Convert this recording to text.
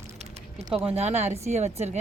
இப்போ கொஞ்சம் அரிசியை வச்சுருக்கேன்.